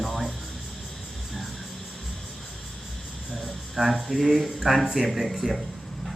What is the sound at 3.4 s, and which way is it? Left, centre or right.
Cricket, centre.